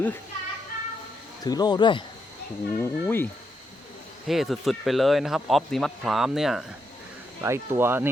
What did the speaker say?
ถือโล่ด้วยโอ้ย เท่สุดๆไปเลยนะครับออปติมัสพรามเนี่ย ไอตัว